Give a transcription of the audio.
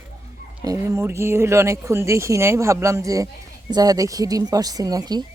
এই মুরগি হইলো অনেকক্ষণ দেখি নাই, ভাবলাম যে যা দেখি ডিম পারছি নাকি।